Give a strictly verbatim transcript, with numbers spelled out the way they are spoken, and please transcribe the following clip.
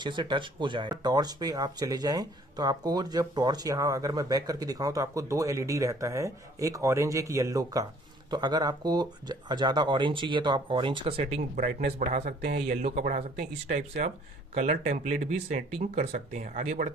अच्छे से टच हो जाए। टॉर्च पे आप चले जाएं तो आपको जब टॉर्च यहाँ अगर मैं बैक करके दिखाऊं तो आपको दो L E D रहता है, एक ऑरेंज एक येलो का। तो अगर आपको ज़्यादा ऑरेंज चाहिए तो आप ऑरेंज का सेटिंग ब्राइटनेस बढ़ा सकते हैं, येलो का बढ़ा सकते हैं। इस टाइप से आप कलर टेम्पलेट भी सेटिंग कर सकते हैं। आगे बढ़ते।